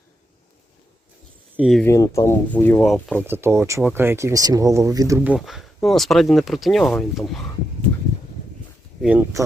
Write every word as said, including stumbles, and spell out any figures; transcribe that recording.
І він там воював проти того чувака, який всім голову відрубав. Ну, насправді не проти нього, він там. Він там.